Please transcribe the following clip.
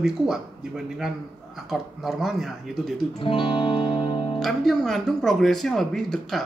Lebih kuat dibandingkan akord normalnya, yaitu D7. Karena dia mengandung progresi yang lebih dekat.